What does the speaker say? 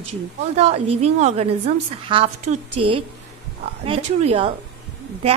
All the living organisms have to take material.